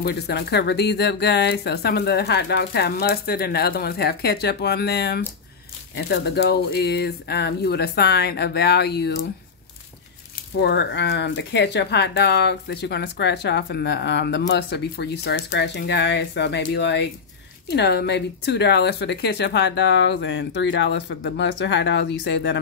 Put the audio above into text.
We're just going to cover these up, guys. So some of the hot dogs have mustard and the other ones have ketchup on them. And so the goal is you would assign a value for the ketchup hot dogs that you're going to scratch off and the mustard before you start scratching, guys. So maybe like, you know, maybe $2 for the ketchup hot dogs and $3 for the mustard hot dogs. You save that